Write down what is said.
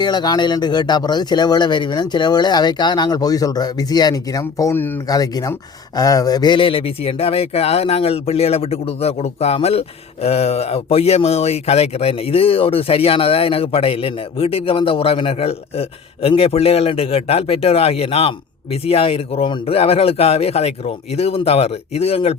காணையில் என்று கேட்டால் பிறகு சில வேளை வருவினம், சில வேளை அவைக்காக நாங்கள் போய் சொல்கிறோம், பிஸியாக நிற்கணும், ஃபோன் கதைக்கணும், வேலையில் பிஸி என்று அவைக்காக நாங்கள் பிள்ளைகளை விட்டு கொடுக்காமல் பொய்ய மோய் கதைக்கிறேன். இது ஒரு சரியானதாக எனக்கு படையில் என்ன. வீட்டிற்கு வந்த உறவினர்கள் எங்கே பிள்ளைகள் என்று கேட்டால் பெற்றோராகிய நாம் பிஸியாக இருக்கிறோம் என்று அவர்களுக்காகவே கதைக்கிறோம். இதுவும் தவறு. இது எங்கள்.